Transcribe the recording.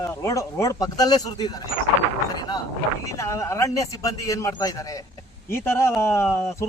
Road ಪಕ್ಕದಲ್ಲೇ ಸುರಿದಿದ್ದಾರೆ, ಸರಿನಾ? ಇಲ್ಲಿನ ಅರಣ್ಯ ಸಿಬ್ಬಂದಿ ಏನ್ ಮಾಡ್ತಾ ಇದ್ದಾರೆ? ಈ ತರ.